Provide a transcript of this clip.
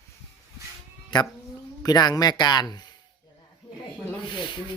ครับ พี่นางแม่การ